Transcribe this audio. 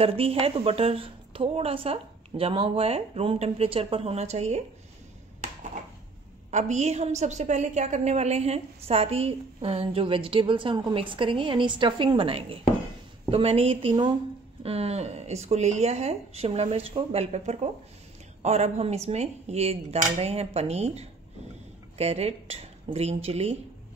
सर्दी है तो बटर थोड़ा सा जमा हुआ है, रूम टेम्परेचर पर होना चाहिए। अब ये हम सबसे पहले क्या करने वाले हैं, सारी जो वेजिटेबल्स हैं उनको मिक्स करेंगे, यानी स्टफिंग बनाएंगे। तो मैंने ये तीनों इसको ले लिया है, शिमला मिर्च को, बेल पेपर को, और अब हम इसमें ये डाल रहे हैं पनीर, carat, green chilli.